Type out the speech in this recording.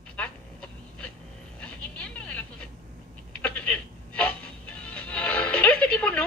Y miembro de la Este tipo no.